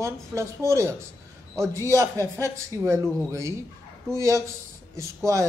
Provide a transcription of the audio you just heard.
1 plus 4x और जी of F x की value हो गई 2x²